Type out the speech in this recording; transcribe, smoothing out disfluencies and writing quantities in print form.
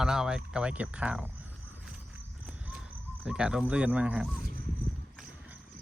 นะเอาไว้เก็บข้าว บรรยากาศร่มรื่นมากครับ